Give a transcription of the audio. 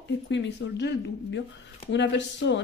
E qui mi sorge il dubbio, una persona.